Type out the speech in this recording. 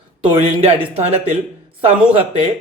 തൊഴിലിന്റെ അടിസ്ഥാനത്തിൽ സമൂഹത്തെ